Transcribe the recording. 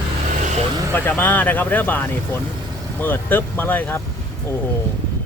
ฝนก็จะมานะครับเด้อบานี่ฝนเมืดตึ๊บมาเลยครับ โอ้โห